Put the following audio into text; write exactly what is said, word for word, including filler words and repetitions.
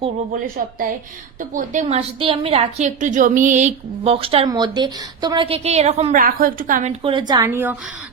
করবো বলে সপ্তাহে। তো প্রত্যেক মাসেতেই আমি রাখি একটু জমিয়ে এই বক্সটার মধ্যে। তোমরা কে কে এরকম রাখো একটু কমেন্ট করে জানিও।